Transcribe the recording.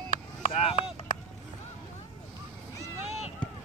Stop.